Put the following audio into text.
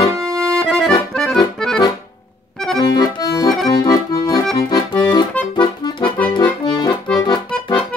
(no speech)